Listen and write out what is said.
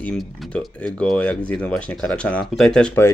im go, jak zjedzą właśnie karaczana. Tutaj też